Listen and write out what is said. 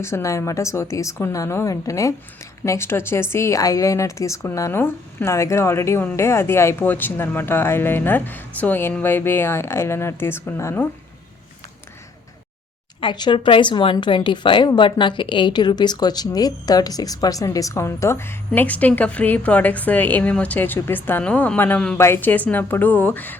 ఉన్నాయన్నమాట. సో తీసుకున్నాను వెంటనే. నెక్స్ట్ వచ్చేసి ఐలైనర్ తీసుకున్నాను. నా దగ్గర ఆల్రెడీ ఉండే, అది అయిపోవచ్చింది అనమాట ఐలైనర్. సో ఎన్వైబే ఐలైనర్ తీసుకున్నాను. Actual price 125, but నాకు 80 రూపీస్కి వచ్చింది 36% డిస్కౌంట్తో. నెక్స్ట్ ఇంకా ఫ్రీ ప్రోడక్ట్స్ ఏమేమి వచ్చాయో చూపిస్తాను. మనం బై చేసినప్పుడు.